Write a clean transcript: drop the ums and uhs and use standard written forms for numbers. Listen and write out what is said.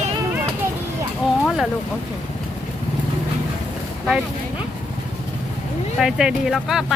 หัวเจดีย์อ่ะ อ๋อเหรอลูก โอเค ไป เห็นไหม ไปเจดีย์แล้วก็ไป